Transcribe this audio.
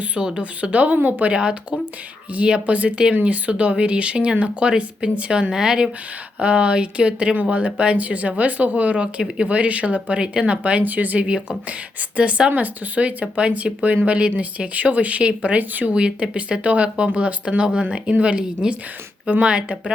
Суду. В судовому порядку є позитивні судові рішення на користь пенсіонерів, які отримували пенсію за вислугою років і вирішили перейти на пенсію за віком. Те саме стосується пенсії по інвалідності. Якщо ви ще й працюєте після того, як вам була встановлена інвалідність, ви маєте право.